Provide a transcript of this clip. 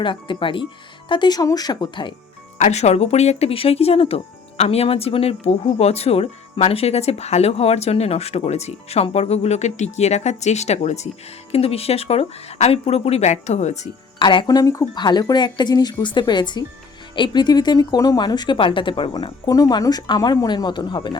রাখতে পারি, তাতে সমস্যা কোথায়? আর সর্বোপরি একটা বিষয় কি জানো তো, আমি আমার জীবনের বহু বছর মানুষের কাছে ভালো হওয়ার জন্য নষ্ট করেছি, সম্পর্কগুলোকে টিকিয়ে রাখার চেষ্টা করেছি, কিন্তু বিশ্বাস করো আমি পুরোপুরি ব্যর্থ হয়েছি। আর এখন আমি খুব ভালো করে একটা জিনিস বুঝতে পেরেছি, এই পৃথিবীতে আমি কোনো মানুষকে পাল্টাতে পারবো না, কোনো মানুষ আমার মনের মতন হবে না।